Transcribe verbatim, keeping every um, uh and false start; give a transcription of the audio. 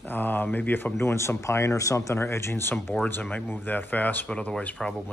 Uh, maybe if I'm doing some pine or something or edging some boards, I might move that fast, but otherwise probably.